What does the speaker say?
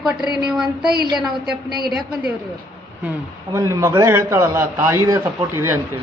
ಕೊಟ್ರಿ ನೀವು ಅಂತ ಇಲ್ಲೇ ನಾವು ತೆಪ್ಪನ್ಯಾಗ ಹಿಡಿಯಾಕ ಬಂದೇವ್ರಿ ಇವ್ರು. ಆಮೇಲೆ ನಿಮ್ಮ ಮಗಳೇ ಹೇಳ್ತಾಳಲ್ಲ, ತಾಯಿದೇ ಸಪೋರ್ಟ್ ಇದೆ ಅಂತೇಳಿ.